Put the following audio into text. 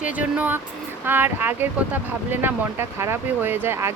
সেজন্য আর আগের কথা ভাবলে না মনটা খারাপই হয়ে যায়।